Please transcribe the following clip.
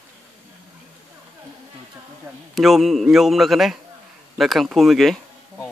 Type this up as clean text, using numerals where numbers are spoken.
ញោមនៅខាងនេះនៅខាងភូមិគេ។